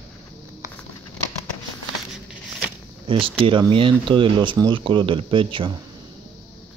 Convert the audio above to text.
Estiramiento de los músculos del pecho.